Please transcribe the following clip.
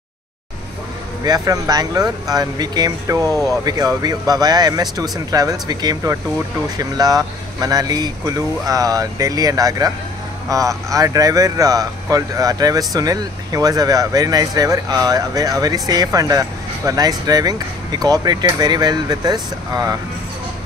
We are from Bangalore and we came to via MS Tours and Travels. We came to a tour to Shimla, Manali, Kulu, Delhi and Agra. Our driver called driver Sunil. He was a very nice driver, a very safe and a nice driving. He cooperated very well with us.